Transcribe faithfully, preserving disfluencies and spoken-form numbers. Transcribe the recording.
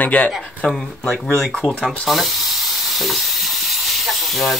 Get some like really cool temps on it. So just go ahead.